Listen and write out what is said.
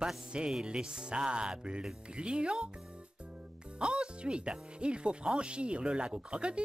Passer les sables gluants. Ensuite, il faut franchir le lac aux crocodiles.